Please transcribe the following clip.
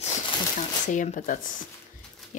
You can't see them, but that's,